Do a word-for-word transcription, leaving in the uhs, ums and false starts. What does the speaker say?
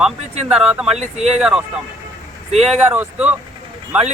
పంపించిన తర్వాత మళ్ళీ సిఐ గారు వస్తాం. సిఐ గారు వస్తూ మళ్ళీ.